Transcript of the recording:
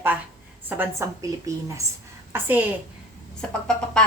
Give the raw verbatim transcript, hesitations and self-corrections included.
Pa sa bansang Pilipinas. Kasi sa pagpapapa